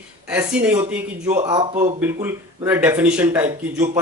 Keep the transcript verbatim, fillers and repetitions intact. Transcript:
ऐसी नहीं होती है कि जो आप बिल्कुल मतलब डेफिनेशन टाइप की जो।